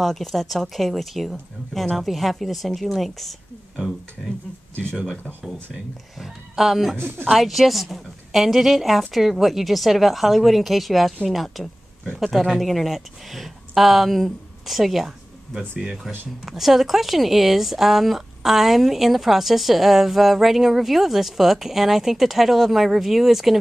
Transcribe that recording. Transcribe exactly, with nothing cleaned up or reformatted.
If that's okay with you. And I'll Okay, what's up? be happy to send you links. Okay. Do you show like the whole thing? Like, Um, I just Okay. ended it after what you just said about Hollywood, in case you asked me not to Right. Okay. put that on the internet. Um, so, yeah. What's the uh, question? So the question is, um, I'm in the process of uh, writing a review of this book, and I think the title of my review is gonna